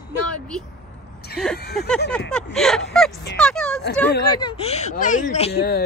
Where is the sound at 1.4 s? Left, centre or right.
Centre.